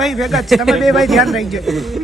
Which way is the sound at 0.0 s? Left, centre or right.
Centre.